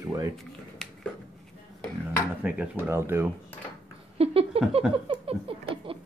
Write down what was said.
Way. You know, I think that's what I'll do.